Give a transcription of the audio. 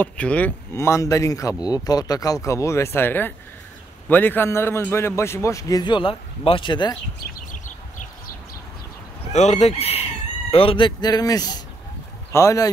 Ot türü, mandalin kabuğu, portakal kabuğu vesaire. Valikanlarımız böyle başıboş geziyorlar bahçede. Ördeklerimiz hala.